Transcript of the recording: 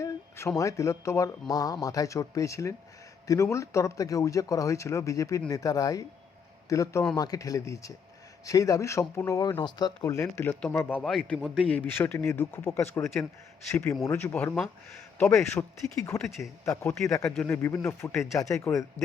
সময় তিলোত্তমার মা মাথায় চোট পেয়েছিলেন। তৃণমূলের তরফ থেকে অভিযোগ করা হয়েছিল বিজেপির নেতারাই তিলোত্তমার মাকে ঠেলে দিয়েছে। সেই দাবি সম্পূর্ণভাবে নস্যাৎ করলেন তিলোত্তমার বাবা। ইতিমধ্যেই এই বিষয়টি নিয়ে দুঃখ প্রকাশ করেছেন সিপি মনোজ ভার্মা। তবে সত্যি কী ঘটেছে তা খতিয়ে দেখার জন্য বিভিন্ন ফুটেজ যাচাই করে।